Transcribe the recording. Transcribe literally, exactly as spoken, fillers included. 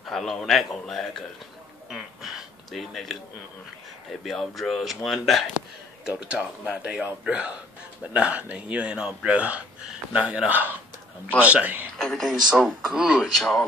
How long that gonna last? Cause mm, these niggas, mm, they be off drugs one day. Go to talk about they off drugs. But nah, nigga, you ain't off drugs. Knock it off. I'm just But saying. Everything's so good, y'all.